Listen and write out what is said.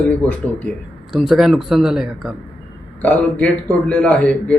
सगळी गोष्ट होती आहे. तुमचं काय नुकसान झालं आहे का काल? काल गेट तोडलेलं आहे. गेट.